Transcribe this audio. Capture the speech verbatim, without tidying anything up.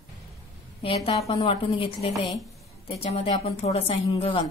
हे आता आपण वाटून घेतलेले आहे, त्याच्यामध्ये आपण थोडासा हिंग घालतो.